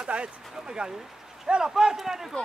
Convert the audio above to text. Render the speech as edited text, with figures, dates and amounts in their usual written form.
Έτσι, πιο μεγάλη. Έλα, πάρ' την, Νίκο.